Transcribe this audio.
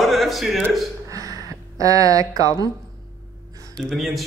Even serieus? Kan. Je bent niet in het